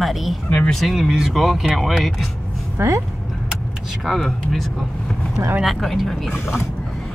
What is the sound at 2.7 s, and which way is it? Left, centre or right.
Speech, right.